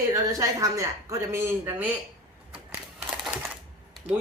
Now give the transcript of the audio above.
ที่เราจะใช้ทำเนี่ยก็จะมีดังนี้ หมู